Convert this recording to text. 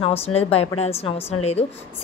అవసరం లేదు, భయపడాల్సిన అవసరం లేదు.